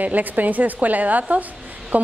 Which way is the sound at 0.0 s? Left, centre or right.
Right.